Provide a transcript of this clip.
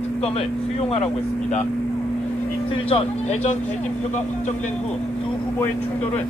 특검을 수용하라고 했습니다. 이틀 전 대전 대진표가 확정된 후 두 후보의 충돌은